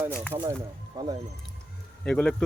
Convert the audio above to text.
এগুলো একটু।